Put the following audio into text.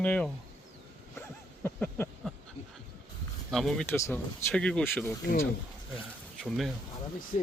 네요. 나무 밑에서 책 읽으셔도 괜찮고, 예, 좋네요. 바람이 세.